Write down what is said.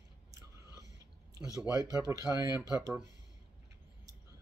There's a white pepper, cayenne pepper.